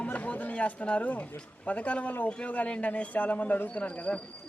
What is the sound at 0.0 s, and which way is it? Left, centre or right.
Chatter, left.